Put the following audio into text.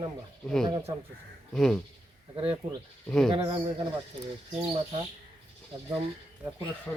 Number. এখানে চামচুচা। এখানে accurate. এখানে বাচ্চা শিং মাথা একদম একুরেট।